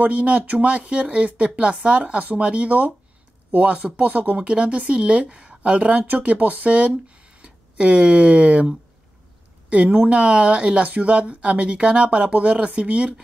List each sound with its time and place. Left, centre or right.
0.0 s speech: right
4.4 s speech: right